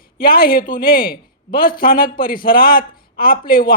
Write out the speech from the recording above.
या हेतूने बसस्थानक परिसरात आपले.